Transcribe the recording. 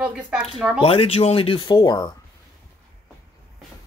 World gets back to normal. Why did you only do 4?